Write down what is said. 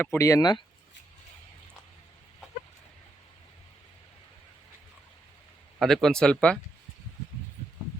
ಪುಡಿಯನ್ನು ಅದಕ್ಕೊಂದು ಸ್ವಲ್ಪ.